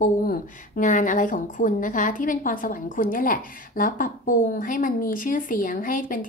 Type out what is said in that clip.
ปรุงงานอะไรของคุณนะคะ ที่เป็นพรสวรรค์คุณเนี่ยแหละ แล้วปรับปรุงให้มันมีชื่อเสียงให้เป็น